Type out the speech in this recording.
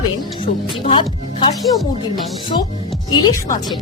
সবজি ভাত, খাসি ও মুরগির মাংস, ইলিশ মাছের।